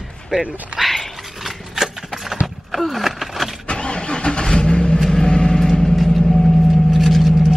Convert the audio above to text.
Espérenme.